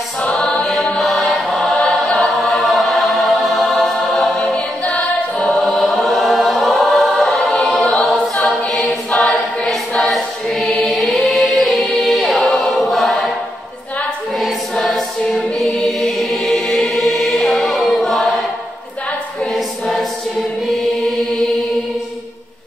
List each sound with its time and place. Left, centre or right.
0.6 s chant: centre
2.1 s choir: centre
4.8 s a capella: left
6.0 s choir: centre
10.8 s music: centre
14.4 s choir: centre
19.5 s choir: centre